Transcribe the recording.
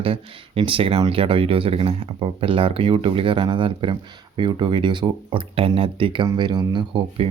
ഇൻസ്റ്റാഗ്രാമിലേക്കാട്ടോ videos എടുക്കണേ. അപ്പോൾ ഇപ്പോൾ എല്ലാവർക്കും യൂട്യൂബിൽ കയറാനാണ് താല്പര്യം. അപ്പോൾ യൂട്യൂബ് വീഡിയോസ് ഒട്ടനധികം വരുമെന്ന് ഹോപ്പ്.